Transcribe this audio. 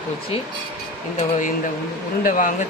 போச்சு. இந்த இந்த உருண்டை வாங்க.